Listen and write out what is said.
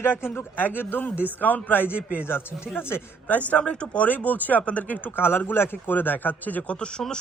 কিন্তু একদম ডিসকাউন্ট প্রাইজে পেয়ে যাচ্ছেন, ঠিক আছে? প্রাইসটা আমরা একটু পরেই বলছি আপনাদেরকে, একটু কালারগুলো এক এক করে দেখাচ্ছি যে কত সুন্দর।